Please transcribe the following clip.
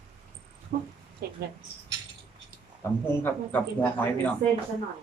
เจ๋งเลย ตำหุ่งครับกับหัวหอยพี่น้อง เส้นซะหน่อย